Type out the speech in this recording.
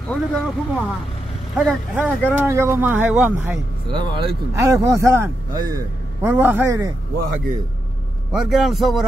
Oo ninkan kuma ahaa raga garanayaba maahay, waa maxay? Asalaamu calaykum. Calaykum asalaam. Haye. War waa khayre. Waa xaggee? War galaan soo.